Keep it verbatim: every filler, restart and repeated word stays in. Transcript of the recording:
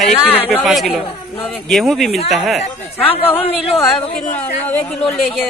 एक यूनिट पे पाँच किलो गेहूँ भी मिलता है। हाँ, गेहूँ मिलो है, लेकिन नौ किलो ले।